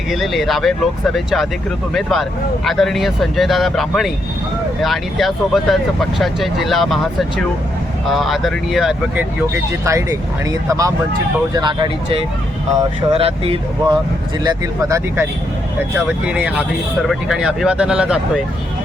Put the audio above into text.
गेलेले रावेर लोकसभेचे अधिकृत उमेदवार आदरणीय संजयदादा ब्राह्मणे आणि त्यासोबतच पक्षाचे जिल्हा महासचिव आदरणीय ॲडव्होकेट योगेशजी तायडे आणि तमाम वंचित बहुजन आघाडीचे शहरातील व जिल्ह्यातील पदाधिकारी यांच्या वतीने आम्ही सर्व ठिकाणी अभिवादनाला जातोय.